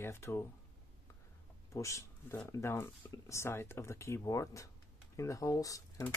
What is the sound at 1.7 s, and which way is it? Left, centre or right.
Speech, centre.